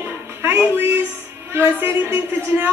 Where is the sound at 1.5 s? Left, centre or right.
Right.